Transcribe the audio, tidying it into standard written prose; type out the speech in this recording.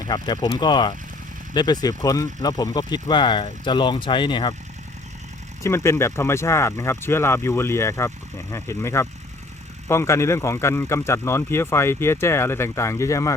นะครับแต่ผมก็ได้ไปสืบค้นแล้วผมก็คิดว่าจะลองใช้เนี่ยครับ ที่มันเป็นแบบธรรมชาตินะครับ เชื้อราบิวเวอเรียครับเห็นไหมครับ ป้องกันในเรื่องของการกำจัดหนอนเพลี้ยไฟเพลี้ยแจ้อะไรต่างๆเยอะแยะมาก